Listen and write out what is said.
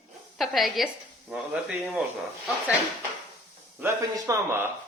Tata, jak jest? No, lepiej nie można. Oceń. Lepiej niż mama.